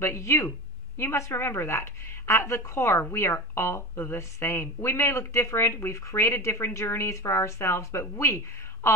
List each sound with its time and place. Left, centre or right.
0.0 s speech: left